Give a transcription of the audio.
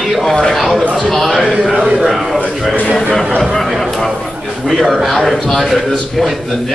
We are out of time. We are out of time at this point. The